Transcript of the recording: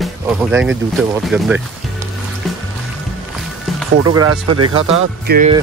और हो जाएंगे जूते बहुत गंदे। फोटोग्राफ्स में देखा था कि।